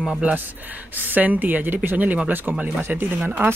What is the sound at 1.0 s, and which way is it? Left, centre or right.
Speech, right.